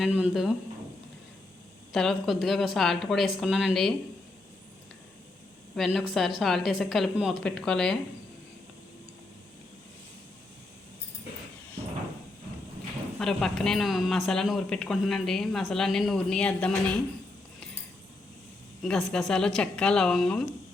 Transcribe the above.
ముందు తర్వాత కొద్దిగా సాల్ట్ కూడా వేసుకున్నానండి. ఇవన్నీ ఒకసారి సాల్ట్ వేసాక కలిపి మూత పెట్టుకోవాలి. మరో పక్క నేను మసాలా నూరు పెట్టుకుంటున్నానండి. మసాలా అన్నీ నూరిని వేద్దామని గసగసాలు, చెక్క, లవంగం.